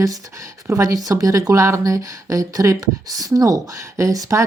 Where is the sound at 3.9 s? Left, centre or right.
Right.